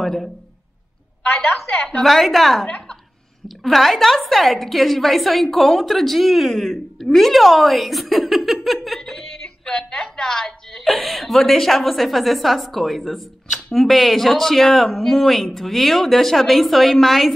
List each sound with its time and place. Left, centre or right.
0.0 s a man's voice: centre
2.0 s a woman's voice: centre
9.7 s a sound: left
9.9 s a woman's voice: centre